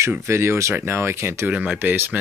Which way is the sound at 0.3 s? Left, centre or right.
Right.